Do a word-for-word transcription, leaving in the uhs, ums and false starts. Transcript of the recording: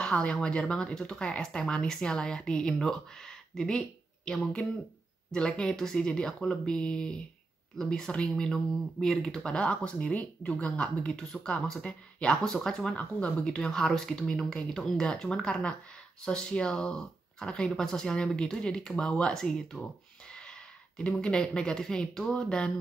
Hal yang wajar banget, itu tuh kayak es teh manisnya lah ya di Indo. Jadi ya mungkin jeleknya itu sih, jadi aku lebih lebih sering minum bir gitu. Padahal aku sendiri juga nggak begitu suka, maksudnya ya aku suka, cuman aku nggak begitu yang harus gitu minum kayak gitu, enggak. Cuman karena sosial, karena kehidupan sosialnya begitu, jadi kebawa sih gitu. Jadi mungkin negatifnya itu. Dan.